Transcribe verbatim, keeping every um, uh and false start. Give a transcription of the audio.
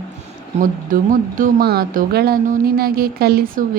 ಮುದ್ದು ಮುದ್ದು ಮಾತುಗಳನ್ನು ನಿನಗೆ ಕಲಿಸುವೆ.